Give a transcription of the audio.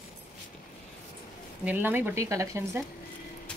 இது எல்லாமே boutique collections.